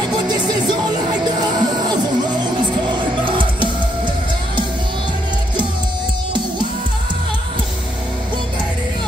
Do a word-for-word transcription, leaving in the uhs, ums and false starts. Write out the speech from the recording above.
But this is all I know. The road is calling my name. I wanna go. Romania.